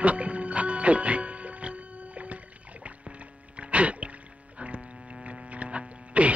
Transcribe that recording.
Help me. Please.